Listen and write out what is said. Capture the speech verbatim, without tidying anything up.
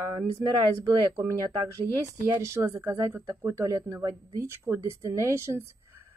Mesmerize Black у меня также есть. И я решила заказать вот такую туалетную водичку Destinations.